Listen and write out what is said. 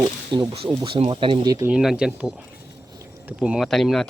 Inubos-ubos yung mga tanim dito. Yun nandyan po. Ito po mga tanim natin.